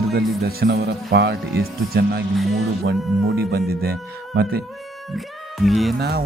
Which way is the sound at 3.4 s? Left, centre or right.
Right.